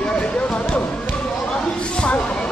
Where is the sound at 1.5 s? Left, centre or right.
Centre.